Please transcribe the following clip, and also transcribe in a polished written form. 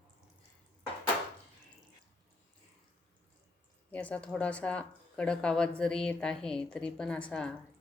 याचा थोडासा कडक आवाज जरी येत आहे तरी पण असा.